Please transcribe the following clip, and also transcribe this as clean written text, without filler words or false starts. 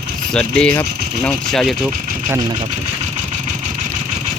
สวัสดีครับพี่น้องชาว YouTube ทุกท่านนะครับผม